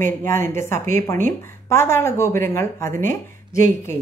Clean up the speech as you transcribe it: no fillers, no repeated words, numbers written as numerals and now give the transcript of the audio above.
ഞാൻ എന്റെ സഭയെ പണിയും, പാതാള ഗോപുരങ്ങൾ അതിനെ ജയിക്കുകയില്ല.